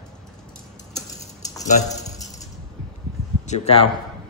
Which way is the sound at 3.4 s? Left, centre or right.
Left.